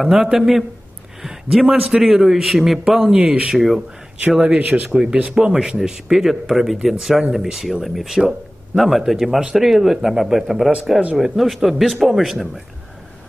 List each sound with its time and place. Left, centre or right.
0.0 s speech: centre
4.4 s speech: right; by 12.4 s centre